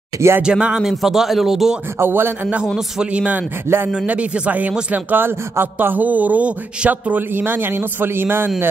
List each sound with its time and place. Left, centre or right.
0.4 s speech: centre
0.7 s speech: centre
2.0 s a man's voice: right
3.0 s speech: right
3.6 s a man's voice: right
3.9 s speech: right
4.9 s a man's voice: right